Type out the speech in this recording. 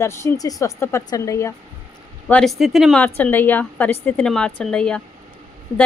దర్శించి స్వస్థపరచండి అయ్యా. వారి స్థితిని మార్చండి అయ్యా, పరిస్థితిని మార్చండి అయ్యా.